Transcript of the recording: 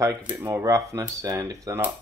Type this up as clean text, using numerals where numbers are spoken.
Take a bit more roughness, and if they're not